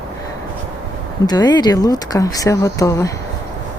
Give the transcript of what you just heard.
Двері, лутка, все готове.